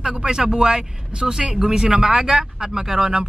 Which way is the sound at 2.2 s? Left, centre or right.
Centre.